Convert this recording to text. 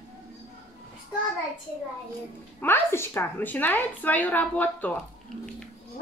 Что начинает? Масочка начинает свою работу.